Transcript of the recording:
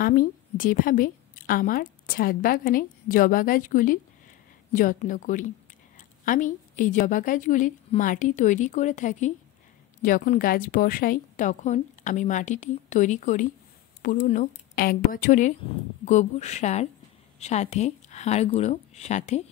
আমি যেভাবে আমার ছাদ বাগানে জবা গাছগুলির যত্ন করি, আমি এই জবা গাছগুলির মাটি তৈরি করে থাকি। যখন গাছ বসাই তখন আমি মাটিটি তৈরি করি পুরনো এক বছরের গোবর সার, সাথে হাড় গুঁড়ো, সাথে।